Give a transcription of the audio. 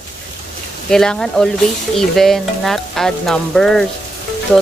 Kailangan always even, not odd numbers. So,